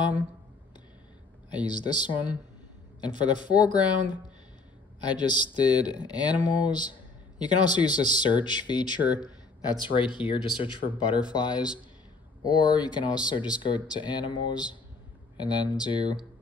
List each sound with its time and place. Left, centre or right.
1.7 s speech: centre